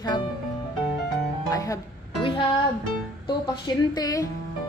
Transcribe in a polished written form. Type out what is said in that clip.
We have two pasyente.